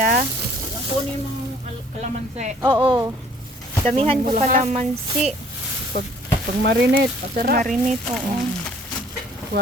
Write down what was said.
Kunin mo kalamansi. Oo. Damihan ko kalamansi. Pag marinate, masarap. Marinate, oo.